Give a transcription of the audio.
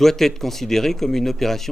Doit être considérée comme une opération.